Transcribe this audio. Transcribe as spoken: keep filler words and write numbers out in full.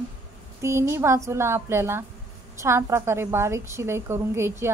तिन्ही बाजूला आपल्याला छान प्रकारे बारीक शिलाई करून घ्यायची.